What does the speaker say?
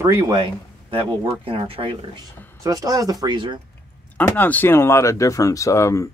Three-way that will work in our trailers. So it still has the freezer. I'm not seeing a lot of difference.